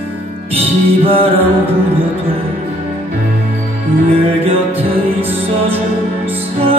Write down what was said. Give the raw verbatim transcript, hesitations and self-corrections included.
비바람 불어도 늘 곁에 있어준.